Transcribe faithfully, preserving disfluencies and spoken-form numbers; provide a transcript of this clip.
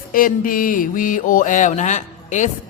N D V O L นะฮะ S.